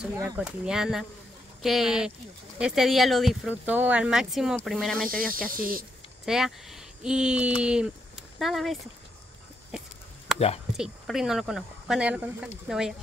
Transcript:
Su vida cotidiana, que este día lo disfrutó al máximo, primeramente Dios que así sea. Y nada, eso. Eso. Ya. Sí, porque no lo conozco. Cuando ya lo conozca, me voy a.